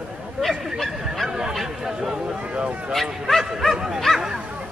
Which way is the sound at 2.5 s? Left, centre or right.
Right.